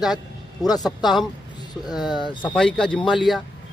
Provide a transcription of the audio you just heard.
आज पूरा सप्ताह हम सफाई का जिम्मा लिया।